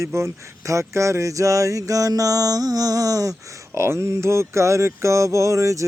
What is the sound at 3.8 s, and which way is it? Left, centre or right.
Mantra, right.